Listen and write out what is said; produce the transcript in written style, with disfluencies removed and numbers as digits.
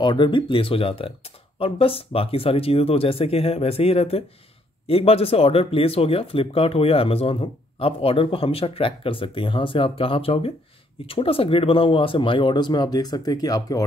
Order भी place हो जाता है। और बस बाकी सारी चीज़ें तो जैसे कि है वैसे ही रहते हैं। एक बार जैसे ऑर्डर प्लेस हो गया, फ्लिपकार्ट हो या अमेज़ॉन हो, आप ऑर्डर को हमेशा ट्रैक कर सकते हैं। यहाँ से आप कहाँ जाओगे, एक छोटा सा ग्रिड बना हुआ, वहाँ से माई ऑर्डर्स में आप देख सकते हैं कि आपके